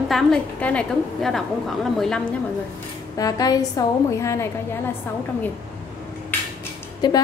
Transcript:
8 ly, cây này cứng, dao động cũng khoảng là 15 nha mọi người. Và cây số 12 này có giá là 600.000. Tiếp đến.